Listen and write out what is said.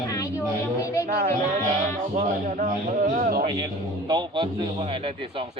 หาอยู่ยังไม่ได้มีเวลา สุวรรณนายกเทศมนตรีตำบล โต๊ะเพิ่นซื้อมาให้เลยที่2